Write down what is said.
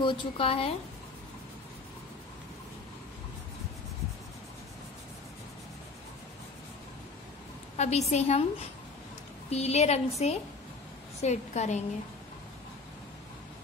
हो चुका है। अब इसे हम पीले रंग से सेट करेंगे।